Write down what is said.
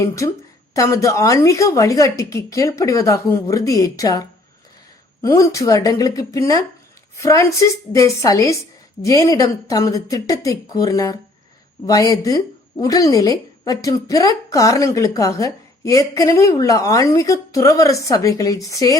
என்றும் தமது ஆன்மீக வழிகாட்டிக்கு கீழ்ப்படிவதாகவும் உறுதியேற்றார். 3 வருடங்களுக்கு பின்னர் பிரான்சிஸ் தே சலேஸ் ஜேனிடம் தமது திட்டத்தை கூறினார். வயது, உடல்நிலை மற்றும் பிற காரணங்களுக்காக ஏற்கனவே உள்ள ஆன்மீக துறவற சபைகளில் சேர